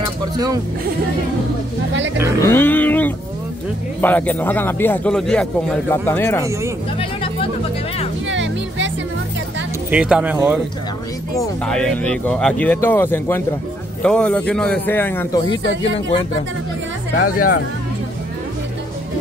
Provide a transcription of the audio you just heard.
Gran porción. Para que nos hagan las viejas todos los días con el platanera. Tómele una foto para que vean. Mira, de mil veces mejor que acá. Sí, está mejor. Está rico. Está bien rico. Aquí de todo se encuentra. Todo lo que uno desea en antojito aquí lo encuentra. Gracias.